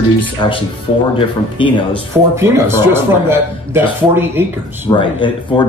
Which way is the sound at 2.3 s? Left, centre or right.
Centre.